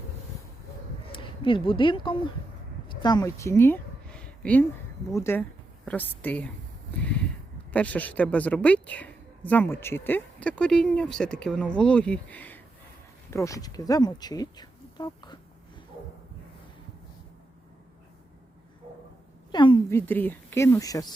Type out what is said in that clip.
Під будинком, в самій тіні, він буде рости. Перше, що треба зробити, замочити це коріння. Все-таки воно вологі, трошечки замочить. Так. Прямо в відрі кину зараз.